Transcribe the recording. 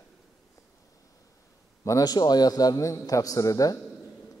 Mana shu oyatlarning tafsirida.